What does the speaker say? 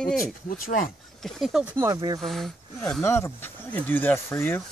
What's wrong? Can you open my beer for me? Yeah, I can do that for you.